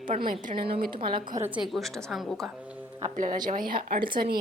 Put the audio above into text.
पण मैत्रिणींनो, मी तुम्हाला खरंच एक गोष्ट सांगू का? आपल्याला जेव्हा ह्या अडचणी